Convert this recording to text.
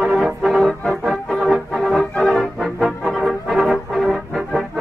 (no speech)